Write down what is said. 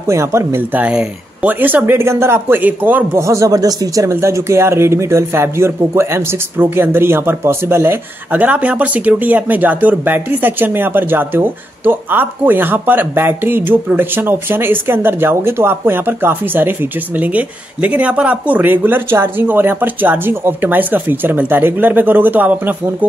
आपको यहाँ पर मिलता है। और इस अपडेट के अंदर आपको एक और बहुत जबरदस्त फीचर मिलता है जो कि यार Redmi 12 5G और Poco M6 Pro के अंदर ही यहाँ पर पॉसिबल है। अगर आप यहाँ पर सिक्योरिटी ऐप में जाते हो और बैटरी सेक्शन में यहाँ पर जाते हो तो आपको यहाँ पर बैटरी जो प्रोडक्शन ऑप्शन है इसके अंदर जाओगे तो आपको यहाँ पर काफी सारे फीचर्स मिलेंगे। लेकिन यहाँ पर आपको रेगुलर चार्जिंग और यहाँ पर चार्जिंग ऑप्टिमाइज का फीचर मिलता है। रेगुलर पे करोगे तो आप अपना फोन को